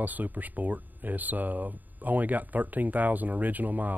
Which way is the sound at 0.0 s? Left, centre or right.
Right.